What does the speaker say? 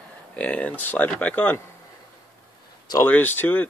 And slide it back on. That's all there is to it.